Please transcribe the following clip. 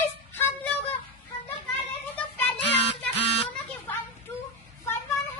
हम लोग कर रहे थे तो पहले राउंड में हम दोनों के 1 2 1 1।